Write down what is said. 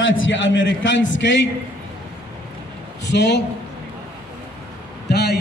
Американской, co.